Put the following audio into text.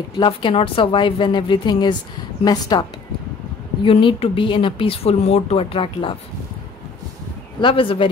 Love cannot survive when everything is messed up. You need to be in a peaceful mode to attract love. Love is a very